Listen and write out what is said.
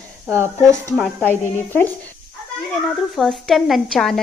Post ಮಾಡ್ತಾ ಇದ್ದೀನಿ friends. ನೀವೇನಾದರೂ ಫಸ್ಟ್ ಟೈಮ್ ನನ್ನ ಚಾನಲ್.